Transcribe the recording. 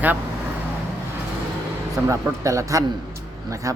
ครับ สำหรับรถแต่ละท่านนะครับ